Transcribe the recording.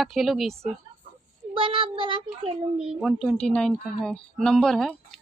खेलोगी इससे? बना बना के खेलूंगी। 129 का है, नंबर है।